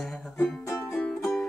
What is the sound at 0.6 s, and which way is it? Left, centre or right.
Music, left.